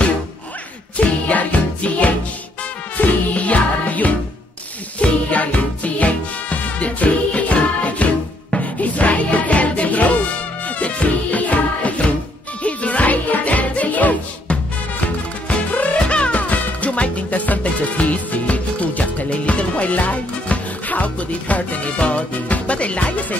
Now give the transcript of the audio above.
T-R-U-T-H. T-R-U. T-R-U-T-H. The truth, the truth, the truth. He's right to tell the truth. The truth, the truth, the truth. He's right to tell the truth. You might think that sometimes it's easy to just tell a little white lie. How could it hurt anybody? But a lie is a